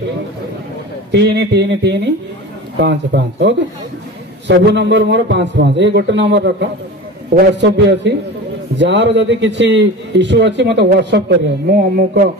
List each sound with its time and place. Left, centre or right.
1.1 s a man's voice: right